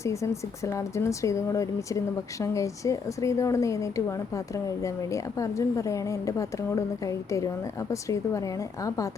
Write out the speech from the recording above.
Season 6-ൽ അർജുനും ശ്രീതുവും കൂടെ ഒരുമിച്ചിരുന്ന് ഭക്ഷണം കഴിച്ച് ശ്രീതു അവിടെ നിന്ന് എഴുന്നേറ്റ് പോവാണ് പാത്രം കഴുകാൻ വേണ്ടി. അപ്പോൾ അർജുൻ പറയാണ്, എന്റെ പാത്രം കൂടെ ഒന്ന് കഴുകി തരുമെന്ന്. അപ്പോൾ ശ്രീതു പറയാണ്, ആ പാത്രം